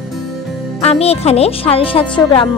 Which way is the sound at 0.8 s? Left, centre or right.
Left.